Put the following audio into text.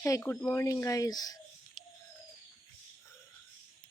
Hey, good morning guys.